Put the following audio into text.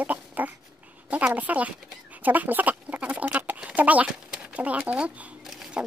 Juga tuh. Ini terlalu besar ya. Coba bisa gak untuk masukin kartu? Coba ya. Coba ya ini. Coba.